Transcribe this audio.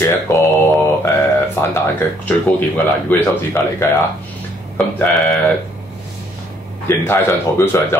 嘅一個反彈嘅最高點㗎啦。如果你收市價嚟計啊，咁形態上圖表上就。